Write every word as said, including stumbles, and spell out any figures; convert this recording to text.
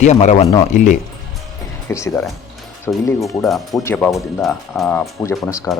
ಮರವನ್ನು ಇಲ್ಲಿ ಇರಿಸಿದ್ದಾರೆ. ಸೊ ಇಲ್ಲಿಗೂ ಕೂಡ ಪೂಜ್ಯ ಭಾವದಿಂದ ಆ ಪೂಜೆ ಪುನಸ್ಕಾರ.